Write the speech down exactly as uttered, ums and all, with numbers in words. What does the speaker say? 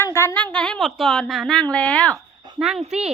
นั่งกันนั่งกันให้หมดก่อนอ่านั่งแล้ว นั่งสิ